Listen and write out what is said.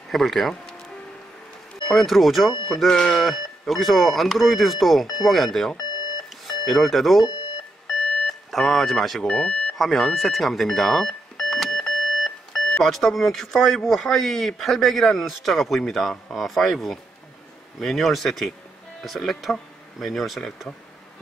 해볼게요. 화면 들어오죠? 근데 여기서 안드로이드에서 또 후방이 안 돼요. 이럴 때도 당황하지 마시고 화면 세팅하면 됩니다. 맞추다 보면 Q5 high 800이라는 숫자가 보입니다. 5 manual setting selector? Manual selector.